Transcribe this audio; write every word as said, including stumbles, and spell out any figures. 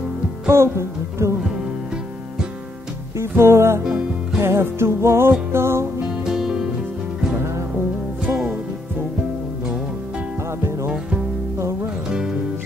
Open the door before I have to walk down here with my old forty-four. Lord, I've been on a run.